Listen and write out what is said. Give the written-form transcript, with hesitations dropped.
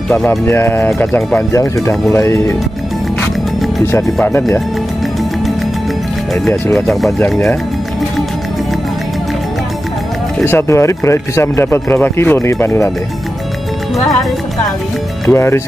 Tanamnya kacang panjang sudah mulai bisa dipanen ya. Nah, ini hasil kacang panjangnya. Ini satu hari bisa mendapat berapa kilo nih panenannya? 2 hari sekali. 2 hari.